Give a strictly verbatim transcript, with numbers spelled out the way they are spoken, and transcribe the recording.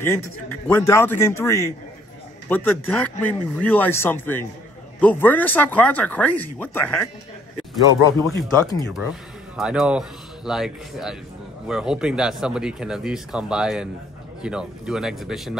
Game went down to game three, but the deck made me realize something. The Vernusylph cards are crazy. What the heck? Yo, bro, people keep ducking you, bro. I know, like, I, we're hoping that somebody can at least come by and, you know, do an exhibition.